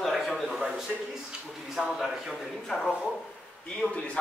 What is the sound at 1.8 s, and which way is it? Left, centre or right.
Speech, centre.